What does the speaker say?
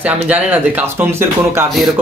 আমি জানি না যে কাস্টমসের কোনো কাজে এরকম।